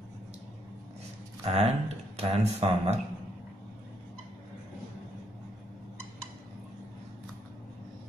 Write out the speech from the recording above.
And transformer.